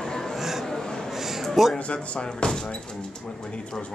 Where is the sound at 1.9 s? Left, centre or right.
Left.